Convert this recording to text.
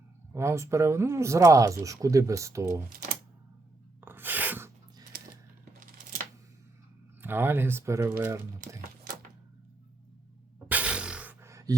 Лагус перевернутий. Ну, зразу ж, куди без того. Альгіс перевернутий.